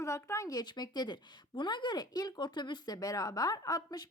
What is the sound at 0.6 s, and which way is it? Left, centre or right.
A woman's voice, left.